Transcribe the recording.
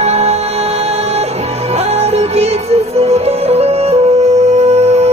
歩き続ける。